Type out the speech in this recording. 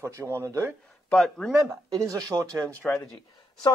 What you want to do. But remember, it is a short-term strategy. So